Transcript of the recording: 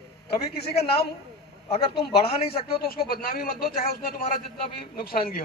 कभी किसी का नाम अगर तुम बढ़ा नहीं सकते हो तो उसको बदनामी मत दो, चाहे उसने तुम्हारा जितना भी नुकसान किया।